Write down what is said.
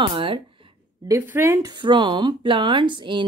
Are different from plants in